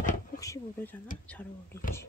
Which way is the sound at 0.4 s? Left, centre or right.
Centre.